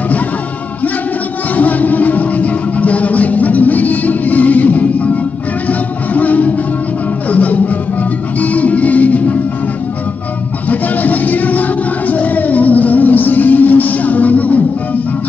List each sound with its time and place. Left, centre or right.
1.5 s music: left
10.7 s music: left